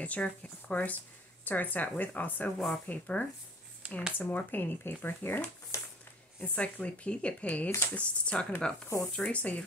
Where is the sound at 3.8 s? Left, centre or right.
Centre.